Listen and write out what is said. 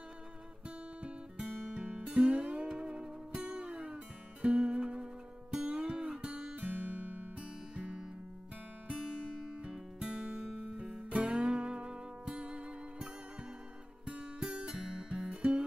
(no speech)